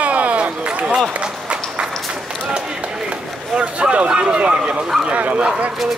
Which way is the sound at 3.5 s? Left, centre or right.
Right.